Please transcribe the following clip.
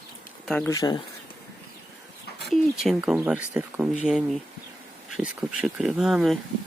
Także i cienką warstewką ziemi wszystko przykrywamy.